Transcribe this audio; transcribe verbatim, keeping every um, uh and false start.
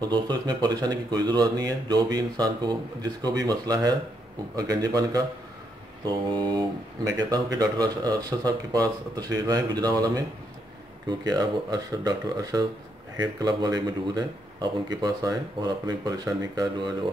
तो दोस्तों, इसमें परेशानी की कोई ज़रूरत नहीं है। जो भी इंसान को, जिसको भी मसला है गंजेपन का, तो मैं कहता हूँ कि डॉक्टर अरशद साहब के पास तशरीफ़ लाएँ गुजरांवाला में, क्योंकि अब Arshad doctor Arshad hair club वाले मौजूद हैं। आप उनके पास आएँ और अपनी परेशानी का जो है जो।